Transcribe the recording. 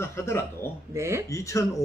하더라도 네.